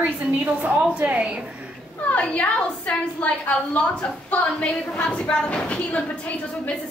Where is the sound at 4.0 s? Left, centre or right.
Left.